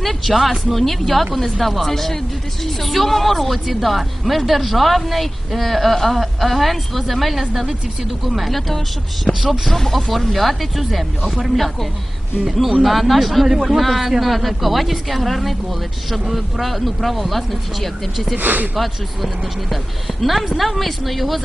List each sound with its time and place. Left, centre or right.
0.0 s speech: centre
9.3 s speech: centre
9.7 s speech: centre
11.2 s speech: centre
11.5 s speech: centre
18.4 s speech: right
18.8 s speech: centre